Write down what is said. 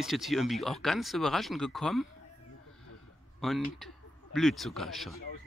Ist jetzt hier irgendwie auch ganz überraschend gekommen und blüht sogar schon.